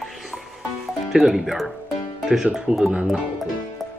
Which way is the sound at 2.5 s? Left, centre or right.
Centre.